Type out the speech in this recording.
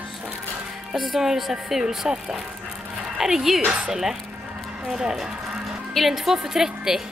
Så. Fast de är ju så här fulsöta. Är det ljus eller? Nej, det är det. Elin, 2 för 30.